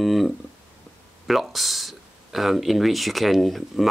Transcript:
blocks in which you can